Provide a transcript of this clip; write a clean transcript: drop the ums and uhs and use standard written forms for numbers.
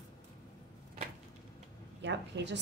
Yep, Page of